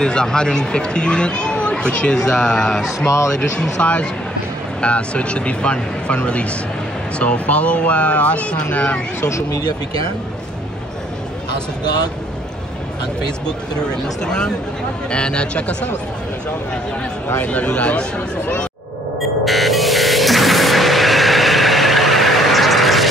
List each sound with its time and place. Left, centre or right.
0.0 s speech: centre
4.8 s speech: left
9.2 s speech: left
13.5 s speech: centre
17.4 s speech: left
19.4 s music: centre